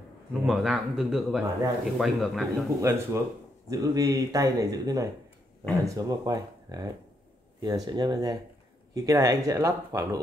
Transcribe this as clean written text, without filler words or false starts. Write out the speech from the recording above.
Lúc mở ra cũng tương tự vậy. Mở ra thì quay ngược lại cũng ấn xuống, giữ cái tay này, giữ cái này và ấn xuống và quay. Đấy. Thì sẽ nhấc ra. Thì cái này anh sẽ lắp khoảng độ.